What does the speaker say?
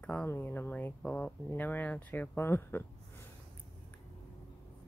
Call me, and I'm like, well, you never answer your phone.